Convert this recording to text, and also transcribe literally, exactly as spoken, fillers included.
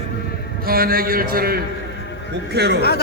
탄핵 열차를 국회로.